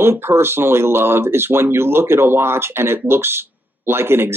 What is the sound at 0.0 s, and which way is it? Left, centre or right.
Speech, right.